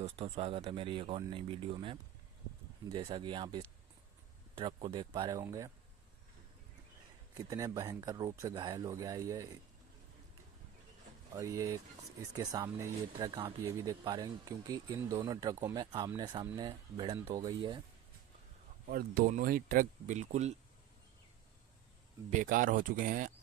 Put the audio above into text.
दोस्तों, स्वागत है मेरी एक और नई वीडियो में। जैसा कि आप इस ट्रक को देख पा रहे होंगे, कितने भयंकर रूप से घायल हो गया है ये। और ये इसके सामने ये ट्रक आप ये भी देख पा रहे हैं, क्योंकि इन दोनों ट्रकों में आमने सामने भिड़ंत हो गई है और दोनों ही ट्रक बिल्कुल बेकार हो चुके हैं।